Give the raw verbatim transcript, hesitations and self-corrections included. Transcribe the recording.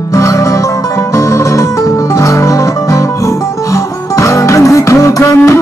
Nang di ko kan.